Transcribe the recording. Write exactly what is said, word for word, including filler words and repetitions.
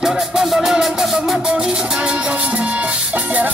Cuando leo las cosas más bonitas, ay, hombre, quisiera.